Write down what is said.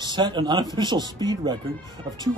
Set an unofficial speed record of